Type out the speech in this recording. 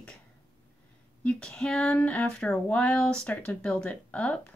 You can, after a while, start to build it up.